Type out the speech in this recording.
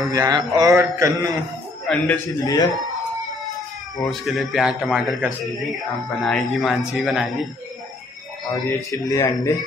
यहाँ और कन्नू अंडे छील लिए, वो उसके लिए प्याज टमाटर कस रही थी, अब बनाएगी मानसी बनाएगी। और ये छील लिए अंडे।